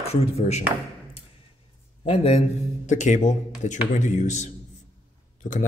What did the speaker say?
Crude version. And then the cable that you're going to use to connect.